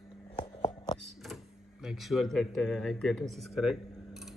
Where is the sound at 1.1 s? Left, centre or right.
Centre.